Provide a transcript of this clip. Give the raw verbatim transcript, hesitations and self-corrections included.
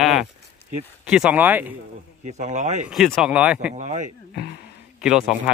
อ่า ขีด ขีดสองร้อย ขีดสองร้อย ขีดสองร้อย สองร้อย กิโลสองพัน